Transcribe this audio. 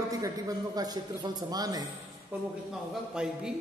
कटिबंधों का क्षेत्रफल समान है और वो कितना होगा, पाई बी।